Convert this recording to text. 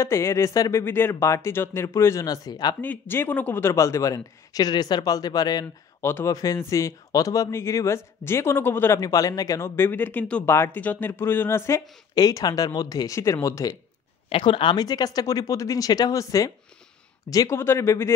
Racer বেবিদের বাড়তি যত্নের প্রয়োজন আছে। আপনি যে কোনো কবুতর পালতে পারেন, সেটা রেসার পালতে পারেন অথবা ফেন্সি অথবা আপনি গিরিবাজ, যে কোনো কবুতর আপনি পালেন না কেন, বেবিদের কিন্তু বাড়তি যত্নের প্রয়োজন আছে এই ঠান্ডার মধ্যে, শীতের মধ্যে। এখন আমি যে কাজটা করি প্রতিদিন সেটা হচ্ছে, যে কবুতরের বেবিদের